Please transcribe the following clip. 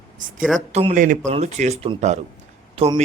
స్థిరత్వం లేని పనులు చేస్తుంటారు. 9.